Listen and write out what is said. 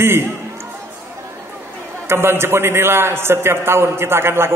Di Kembang Jepun inilah setiap tahun kita akan lakukan.